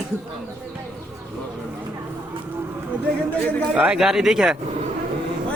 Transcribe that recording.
গাড়ি দেখে।